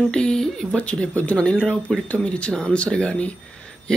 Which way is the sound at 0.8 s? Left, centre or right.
Left.